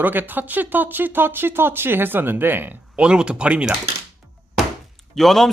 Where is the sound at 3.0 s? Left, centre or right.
Centre.